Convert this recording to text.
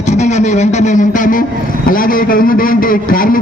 ఖచ్చితంగా మీ వెంట మేము ఉంటాము. అలాగే ఇక్కడ ఉన్నటువంటి కార్మిక.